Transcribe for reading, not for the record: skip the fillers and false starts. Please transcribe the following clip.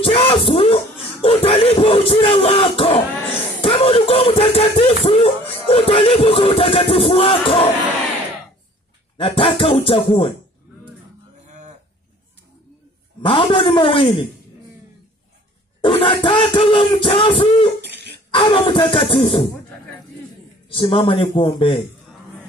Mchafu utalipwa ujira wako. Kama ulikuwa mtakatifu utalipwa kwa utakatifu wako. Nataka uchague. Mambo ni mawili. Unataka uwe mchafu ama mtakatifu? Simama nikuombee.